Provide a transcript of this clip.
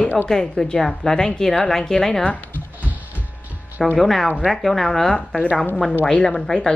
Ok, good job. Lại lấy kia nữa, lại kia lấy nữa. Còn chỗ nào, rác chỗ nào nữa, tự động mình quậy là mình phải tự.